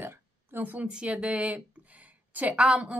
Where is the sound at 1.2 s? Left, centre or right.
Right.